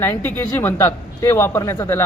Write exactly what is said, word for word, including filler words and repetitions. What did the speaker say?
Ninety के जी म्हणतात ते वापरण्याचा त्याला.